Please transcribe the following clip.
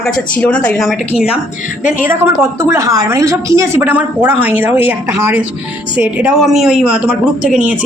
কাছে ছিল না, তাই জন্য আমি একটা কিনলাম। দেন এই দেখো আমার কতগুলো হার, মানে এগুলো সব কিনেছি বাট আমার পরা হয়নি। দেখো এই একটা হারের সেট, এটাও আমি ওই তোমার গ্রুপ থেকে নিয়েছি।